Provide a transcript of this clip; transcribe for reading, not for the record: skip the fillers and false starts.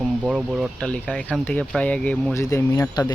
বড় বড় অট্টালিকা। এখান থেকে প্রায় আগে মসজিদের মিনারটা।